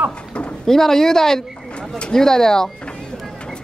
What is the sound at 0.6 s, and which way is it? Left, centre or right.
Speech, centre.